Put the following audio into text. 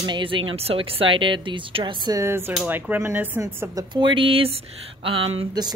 Amazing. I'm so excited. These dresses are like reminiscent of the 40s. This